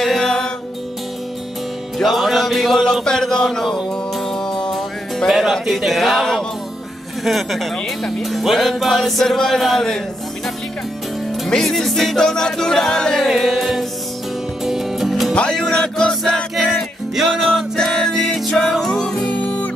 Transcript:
Yo a un amigo lo perdono, pero a ti te clavo. También, también. Pueden parecer banales También aplica. Mis instintos naturales. Hay una cosa que yo no te he dicho aún.